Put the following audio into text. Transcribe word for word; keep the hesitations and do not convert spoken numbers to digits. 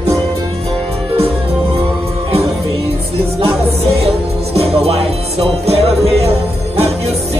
And her face is like a sail, speck of white so fair and pale. Have you seen?